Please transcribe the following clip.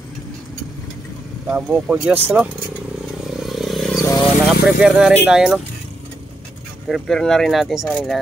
Buko juice, no. So naka-prepare na rin tayo, no. Prepare na rin natin sa kanila.